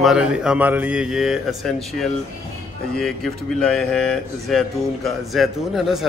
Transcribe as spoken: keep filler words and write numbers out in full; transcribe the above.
हमारे लिए हमारे लिए ये एसेंशियल ये गिफ्ट भी लाए हैं जैतून का। जैतून है ना सर?